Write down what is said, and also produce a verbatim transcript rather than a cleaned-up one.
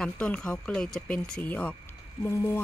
ลำต้นเขาก็เลยจะเป็นสีออกม่วงๆ